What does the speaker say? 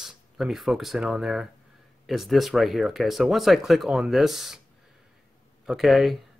Let me focus in on there. Is this right here, okay? So once I click on this, okay,